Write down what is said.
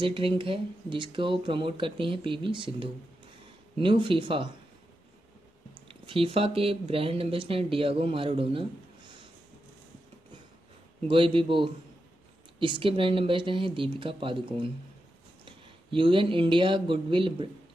Drink है जिसको promote करती हैं PV Sindhu. New FIFA के ब्रांड एम्बेसडर हैं डियागो माराडोना। गोइबिबो इसके ब्रांड एम्बेसडर हैं Deepika Padukone. UN India goodwill.